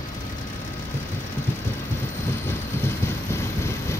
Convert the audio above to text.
(no speech)